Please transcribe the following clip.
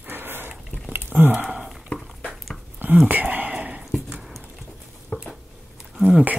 Okay. Okay.